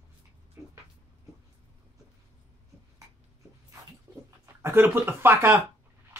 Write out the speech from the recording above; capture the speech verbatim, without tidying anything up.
I could have put the fucker.